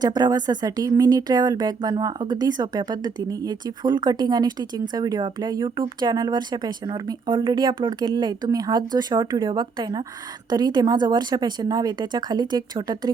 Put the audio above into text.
प्रवासासाठी mini travel bag बनवा अगदी सोप्या पद्धतीने. याची फुल कटिंग आणि स्टिचिंगचा व्हिडिओ आपल्या यूट्यूब चॅनल वर्षा फॅशनवर मी ऑलरेडी अपलोड केलेला आहे. तुम्ही हाच जो शॉर्ट व्हिडिओ बघताय ना, तर इथे माझं वर्षा फॅशन नाव आहे, त्याच्या खालीच एक छोटा.